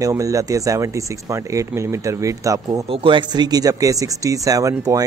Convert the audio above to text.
को मिल जाती है। 76.8 मिलीमीटर विड्थ आपको पोको X3 की, जबकि 67.